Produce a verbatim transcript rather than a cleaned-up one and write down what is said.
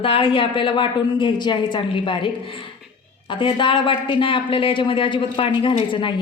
डाळ ही आपल्याला वाटून घ्यायची आहे चांगली बारीक. आता ह्या डाळ वाटती नाही, आपल्याला याच्यामध्ये अजिबात पाणी घालायचं नाही.